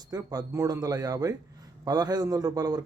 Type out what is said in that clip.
వస్తే 1350, 1500 రూపాయల వరకు.